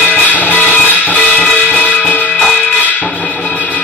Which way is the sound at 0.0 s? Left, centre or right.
Left.